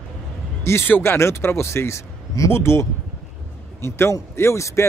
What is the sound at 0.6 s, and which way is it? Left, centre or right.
A man's voice, left.